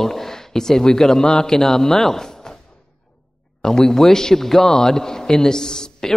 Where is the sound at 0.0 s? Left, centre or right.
Centre.